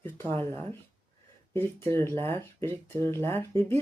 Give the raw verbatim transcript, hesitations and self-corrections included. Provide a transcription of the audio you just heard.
Yutarlar, biriktirirler, biriktirirler ve bir